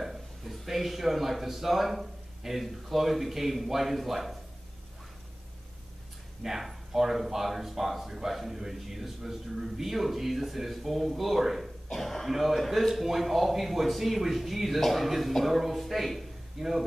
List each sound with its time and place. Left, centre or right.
0.0 s speech: centre
6.4 s speech: centre
11.9 s speech: centre